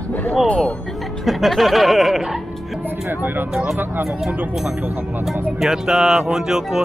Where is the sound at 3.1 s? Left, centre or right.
Right.